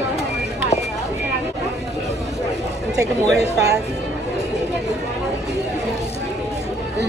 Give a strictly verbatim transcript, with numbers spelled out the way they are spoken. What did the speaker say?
I'm taking more of his fries.